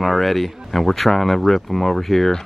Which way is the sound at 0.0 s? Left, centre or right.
Centre.